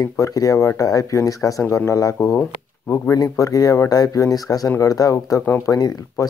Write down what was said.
प्रक्रियाबाट IPO निष्कासन गर्न लागेको हो। बुक बिल्डिङ प्रक्रियाबाट आइपिओ निष्कासन गर्दा उक्त कम्पनी।